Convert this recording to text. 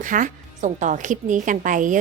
คะ ส่งต่อคลิปนี้กันไป